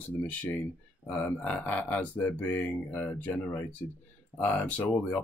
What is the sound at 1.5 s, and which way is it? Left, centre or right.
Speech, left.